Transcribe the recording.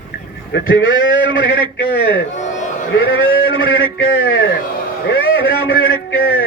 வெற்றிவேல் முருகனுக்கு, வீரவேல் முருகனுக்கு, ரோஹரா முருகனுக்கு.